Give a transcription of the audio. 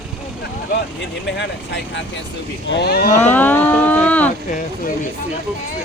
ก็เห็นไหมฮะเนี่ยชัยคาแคร์เซอร์วิส อ๋อ Car Care Service.